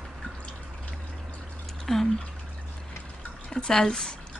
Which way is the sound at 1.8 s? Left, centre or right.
Centre.